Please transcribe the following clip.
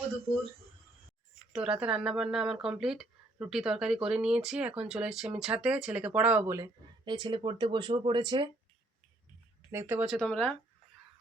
দুপুর। তো রাতে রান্না বান্না আমার কমপ্লিট, রুটি তরকারি করে নিয়েছি। এখন চলে এসেছি আমি ছাতে ছেলেকে পড়াবো বলে। এই ছেলে পড়তে বসেও পড়েছে, দেখতে পাচ্ছ তোমরা।